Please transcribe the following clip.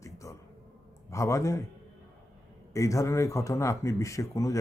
দল। ভাবা যায় এই ধরনের ঘটনা আপনি বিশ্বে কোনো